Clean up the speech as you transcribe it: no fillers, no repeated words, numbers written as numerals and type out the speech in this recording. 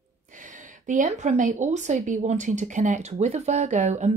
The Emperor may also be wanting to connect with a Virgo and